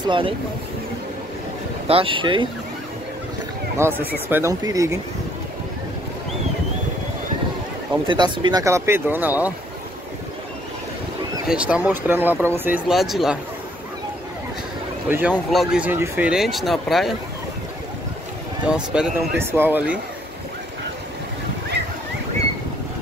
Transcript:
Lado, hein? Tá cheio. Nossa, essas pedras é um perigo, hein? Vamos tentar subir naquela pedrona lá, ó. A gente tá mostrando lá pra vocês do lado de lá. Hoje é um vlogzinho diferente na praia. Tem umas pedras, tem um pessoal ali.